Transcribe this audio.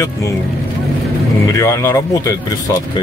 Ну, реально работает присадка.